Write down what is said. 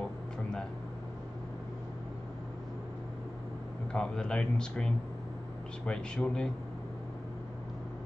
From there. We'll come up with a loading screen. Just wait shortly.